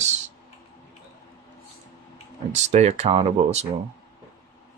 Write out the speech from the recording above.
And stay accountable as well.